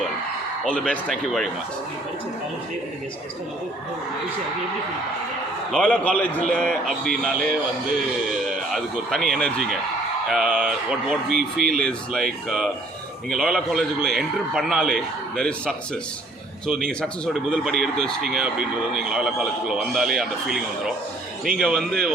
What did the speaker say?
All the best. Thank you very much. நீங்கள் படித்த காலேஜ்லேயே வந்து கெஸ்ட்டாக வந்து ரொம்ப ஒரு மகிழ்ச்சியாக இருக்குது. எப்படி ஃபீல் பண்ணுறீங்க? லாயலா காலேஜில் அப்படின்னாலே வந்து அதுக்கு ஒரு தனி எனர்ஜிங்க. What we feel is like, நீங்கள் லாயலா காலேஜுக்குள்ளே என்ட்ரு பண்ணாலே there is success. So நீங்கள் சக்ஸஸோட முதல் படி எடுத்து வச்சிட்டீங்க அப்படின்றது வந்து நீங்கள் லாயலா காலேஜுக்குள்ளே வந்தாலே அந்த ஃபீலிங் வந்துடும். நீங்கள் வந்து.